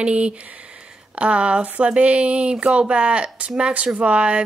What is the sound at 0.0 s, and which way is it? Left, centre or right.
Speech, centre.